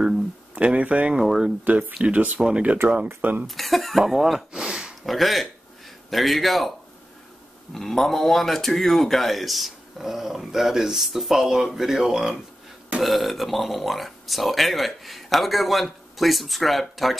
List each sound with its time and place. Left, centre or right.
0.6 s speech: right
1.2 s a man's voice: centre
1.6 s speech: right
3.2 s speech: right
3.4 s a man's voice: centre
5.0 s a man's voice: centre
7.7 s a man's voice: centre